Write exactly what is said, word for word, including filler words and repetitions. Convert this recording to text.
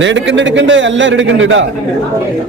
എടുക്കണ്ട് എടുക്കണ്ട്, എല്ലാരും എടുക്കണ്ട് കേട്ടാ.